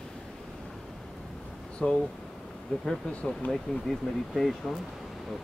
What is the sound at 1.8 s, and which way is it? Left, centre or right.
Speech, centre.